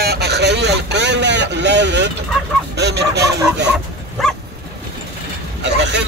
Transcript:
אחראי על כל הלילות במדבר יהודה. אז לכן